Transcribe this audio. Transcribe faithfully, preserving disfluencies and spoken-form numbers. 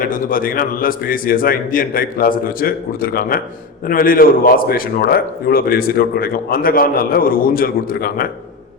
வந்து பார்த்தீங்கன்னா நல்ல ஸ்பேசியஸாக Indian type closet வச்சு கொடுத்துருக்காங்க. தென் வெளியில் ஒரு வாஷ் பேஷனோட இவ்வளோ பெரிய சிட் அவுட் கிடைக்கும். அந்த கார்னரில் ஒரு ஊஞ்சல் கொடுத்துருக்காங்க.